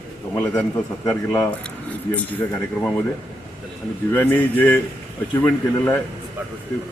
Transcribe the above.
आम्हाला त्यांचा सत्कार केला BMCच्या कार्यक्रमामध्ये आणि दिव्यांनी जे अचिव्हमेंट केलेलं आहे ते.